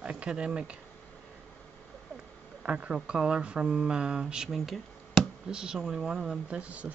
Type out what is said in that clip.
Academic Acryl Color from Schmincke. This is only one of them. This is the